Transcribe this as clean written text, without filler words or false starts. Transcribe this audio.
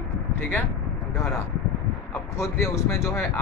ठीक है, गहरा। अब खोद लिए, उसमें जो है।